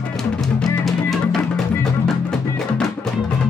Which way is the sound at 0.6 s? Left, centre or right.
Centre.